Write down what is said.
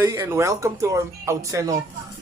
And welcome to our channel.